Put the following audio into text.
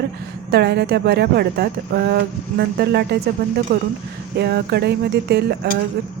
तळायला त्या बऱ्या पडतात. नंतर लाटायचं बंद करून कढईमध्ये तेल.